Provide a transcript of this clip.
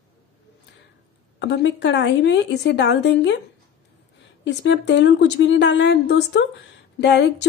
अब हम एक कढ़ाई में इसे डाल देंगे। इसमें अब तेल उल कुछ भी नहीं डालना है दोस्तों, डायरेक्ट।